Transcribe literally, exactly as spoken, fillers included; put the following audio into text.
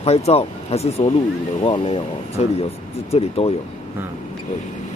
拍照还是说录影的话没有，这里有，这这里都有。嗯，对。